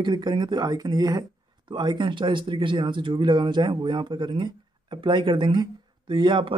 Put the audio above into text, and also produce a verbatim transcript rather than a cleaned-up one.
Click करेंगे तो icon ये है, तो आइकन स्टाइल इस तरीके से यहाँ से जो भी लगाना चाहें वो यहाँ पर करेंगे, अप्लाई कर देंगे। तो ये आपका।